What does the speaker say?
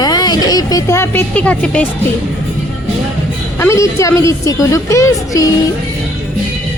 হ্যাঁ, এই পেতে, হ্যাঁ পেস্টি খাচ্ছি, পেস্টি। আমি দিচ্ছি, আমি দিচ্ছি গুডু পেস্ট্রি।